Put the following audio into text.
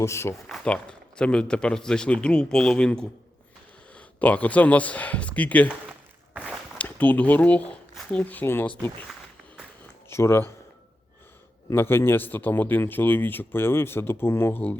Що? Так, це ми тепер зайшли в другу половинку. Так, оце у нас скільки тут горох. Ну, що у нас тут вчора наконець-то там один чоловічок появився, допомогли.